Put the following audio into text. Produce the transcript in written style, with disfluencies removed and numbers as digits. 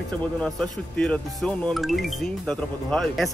Gente abandonou a sua chuteira do seu nome, Luizinho, da Tropa do Raio. Essa